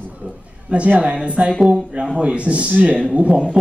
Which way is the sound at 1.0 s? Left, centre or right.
Right.